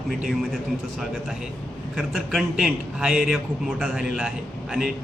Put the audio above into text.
मी टीव्हीमध्ये तुमचं स्वागत आहे. खरं तर कंटेंट हा एरिया खूप मोठा झालेला आहे आणि.